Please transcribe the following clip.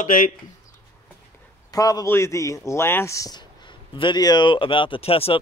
Update. Probably the last video about the Tessup.